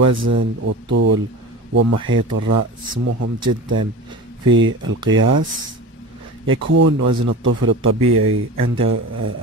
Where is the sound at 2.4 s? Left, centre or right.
Right.